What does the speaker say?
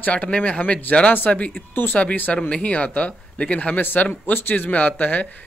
चाटने में हमें जरा सा भी, इत्तू सा भी शर्म नहीं आता, लेकिन हमें शर्म उस चीज़ में आता है।